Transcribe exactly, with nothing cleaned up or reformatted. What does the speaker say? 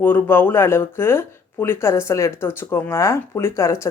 ஒரு பவுல் அளவுக்கு புளிக்கரைசல் எடுத்து வச்சுக்கோங்க. புளி கரைச்ச.